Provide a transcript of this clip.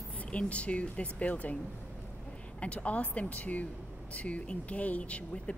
Into this building and to ask them to engage with the